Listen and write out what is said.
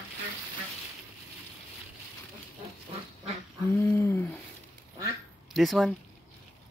This one?